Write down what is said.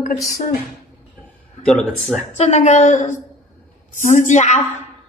个刺，掉了个刺啊！这那个指甲。